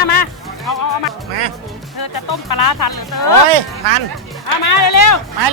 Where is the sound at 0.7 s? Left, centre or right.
Left.